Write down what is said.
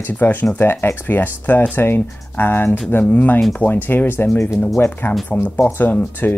Version of their XPS 13, and the main point here is they're moving the webcam from the bottom to